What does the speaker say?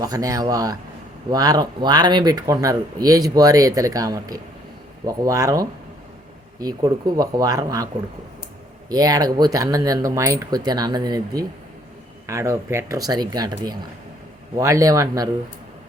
ఒక వారమే పెట్టుకుంటున్నారు. ఏజ్ బోరే తల్లికి ఆమెకి. ఒక వారం ఈ కొడుకు, ఒక వారం ఆ కొడుకు. ఏ ఆడకపోతే అన్నం తిందో, మా ఇంటికి వచ్చాను అన్నం తినిద్ది, ఆడ పెట్టరు సరిగ్గా అంటది ఏమో. వాళ్ళు ఏమంటున్నారు?